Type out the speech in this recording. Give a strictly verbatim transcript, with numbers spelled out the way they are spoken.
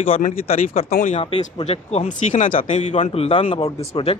Government की तारीफ़ करता हूँ और यहाँ पे इस प्रोजेक्ट को हम सीखना चाहते हैं। We want to learn about this project.